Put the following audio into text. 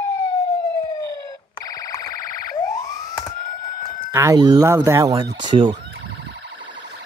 I love that one too.